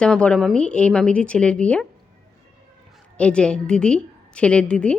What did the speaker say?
আমার বড় মামি, এই মামিরই ছেলের বিয়ে। এই যে দিদি, ছেলের দিদি।